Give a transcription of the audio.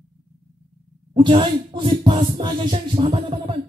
Uthi hayi, kuzibhasi manje, sheshe hamba hamba hamba.